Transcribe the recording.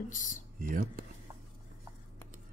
Yep.